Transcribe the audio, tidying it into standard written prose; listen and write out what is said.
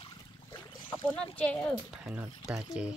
Phais no tag ces.